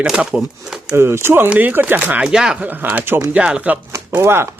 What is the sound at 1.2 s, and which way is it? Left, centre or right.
Speech, right.